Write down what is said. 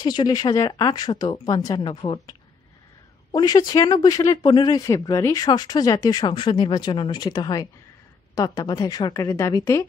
46,855 vote. 1996 সালের 15ই ফেব্রুয়ারি ষষ্ঠ জাতীয় সংসদ নির্বাচন অনুষ্ঠিত হয়। তত্ত্বাবধায়ক সরকারের দাবিতে।